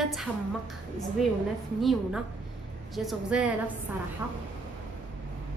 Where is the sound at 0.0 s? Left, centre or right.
Centre.